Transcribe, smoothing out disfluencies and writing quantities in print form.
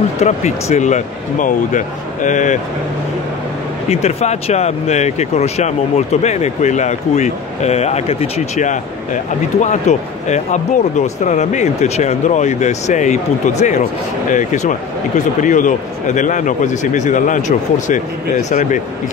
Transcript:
Ultrapixel Mode. Interfaccia che conosciamo molto bene, quella a cui HTC ci ha abituato. A bordo stranamente c'è Android 6.0, che insomma in questo periodo dell'anno, quasi 6 mesi dal lancio, forse sarebbe il